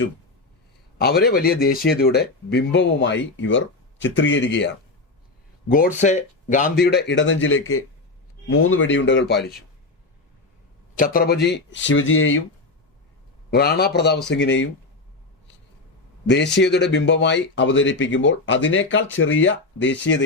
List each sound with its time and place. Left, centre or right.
0.9 s speech: centre
10.9 s speech: centre
13.5 s speech: centre
16.3 s speech: left